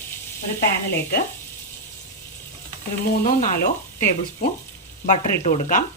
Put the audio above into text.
ഒരു പാനിലേക്ക് ഒരു 3-4 table spoon butter ഇട്ട് കൊടുക്കാം.